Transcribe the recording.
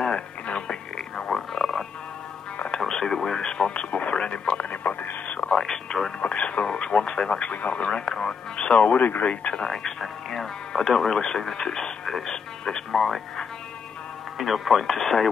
You know, I don't see that we're responsible for anybody's sort of actions or anybody's thoughts once they've actually got the record. So I would agree to that extent, yeah. I don't really see that it's my point to say.